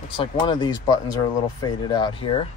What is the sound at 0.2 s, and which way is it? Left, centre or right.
Speech, centre.